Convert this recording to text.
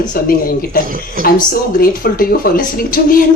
சொன்னீங்க என்கிட்ட. I am so grateful to you for listening to me.